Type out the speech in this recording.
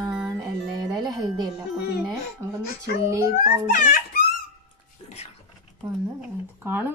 അല്ല, ഏതായാലും ഹെൽത്തി അല്ല. അപ്പോൾ പിന്നെ നമുക്കൊന്ന് ചില്ലി പൗഡർ ഒന്ന് കാണും.